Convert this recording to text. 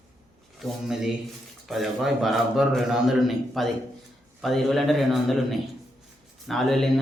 9, 10. అబ్బాయి బరాబర్ 200 ఉన్నాయి. 10 10 20 అంటే 200 ఉన్నాయి. 4800.